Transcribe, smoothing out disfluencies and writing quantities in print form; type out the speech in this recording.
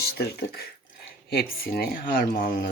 Karıştırdık. Hepsini harmanladık.